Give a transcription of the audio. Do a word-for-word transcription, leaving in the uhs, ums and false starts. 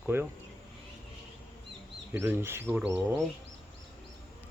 고요. 이런 식으로.